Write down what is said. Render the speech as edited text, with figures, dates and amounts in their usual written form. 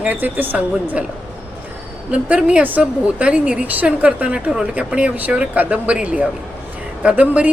सांगायचं ते सांगून झालं. नंतर मी असं भोवताली निरीक्षण करताना ठरवलं की आपण या विषयावर कादंबरी लिहावी. कादंबरी.